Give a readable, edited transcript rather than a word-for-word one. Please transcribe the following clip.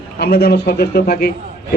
আমরা যেন সচেষ্ট থাকি।